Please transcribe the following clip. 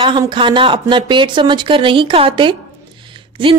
हम खाना अपना पेट समझकर नहीं खाते?